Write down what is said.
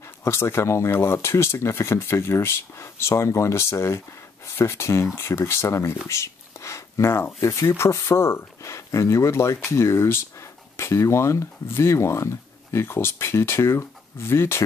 Looks like I'm only allowed two significant figures, so I'm going to say 15 cubic centimeters. Now, if you prefer and you would like to use P1 V1 equals P2 V2.